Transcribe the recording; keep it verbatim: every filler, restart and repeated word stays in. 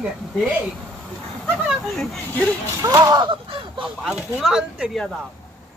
டேய், அது கூடாதுன்னு தெரியாதா?